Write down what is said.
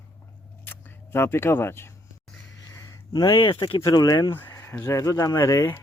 zaopiekować. No i jest taki problem, że Ruda Mary.